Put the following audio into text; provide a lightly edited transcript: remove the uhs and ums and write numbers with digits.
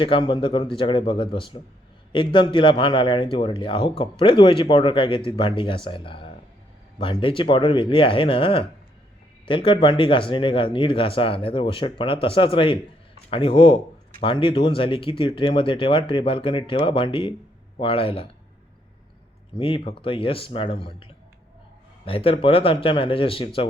काम बंद करून तिच्याकडे बघत बसलो. एकदम तिला भान आले आणि ती ओरडली, "अहो, कपडे धुवायची पावडर काय घेतलीत भांडी घासायला? भांड्याची पावडर वेगळी आहे ना? तेलकट भांडी घासणीने नीट घासा, नाहीतर ओशटपणा तसाच राहील. आणि हो, भांडी धुवून झाली की ती ट्रेमध्ये ठेवा, ट्रे बाल्कनीत ठेवा भांडी वाळायला." मी फक्त "येस मॅडम" म्हटलं, नाहीतर परत आमच्या मॅनेजरशिपचा.